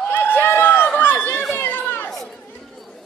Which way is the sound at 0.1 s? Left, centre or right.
Left.